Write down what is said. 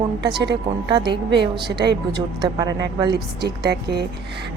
কোনটা ছেড়ে কোনটা দেখবে ও সেটাই বুঝে উঠতে পারে না। একবার লিপস্টিক দেখে,